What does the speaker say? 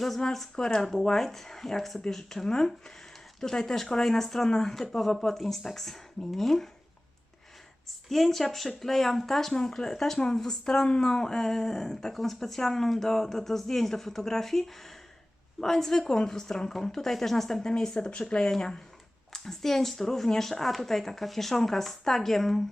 Smart Square albo White, jak sobie życzymy. Tutaj też kolejna strona typowo pod Instax Mini. Zdjęcia przyklejam taśmą dwustronną, taką specjalną do zdjęć, do fotografii, bądź zwykłą dwustronką. Tutaj też następne miejsce do przyklejenia zdjęć, tu również, a tutaj taka kieszonka z tagiem.